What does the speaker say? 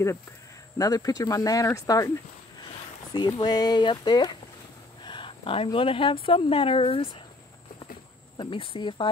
Get another picture of my nanner starting. See it way up there. I'm gonna have some nanners. Let me see if I